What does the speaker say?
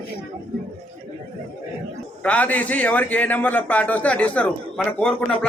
Draw తీసి ఎవరికి ఏ నెంబర్లో ప్లాట్ వస్తే అది ఇస్తారు. మనం కోరుకున్న.